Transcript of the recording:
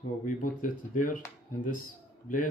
So we put it there in this place.